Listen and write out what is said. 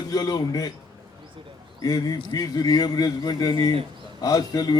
ఉండే ఏది fee reimbursement అని, హాస్టల్.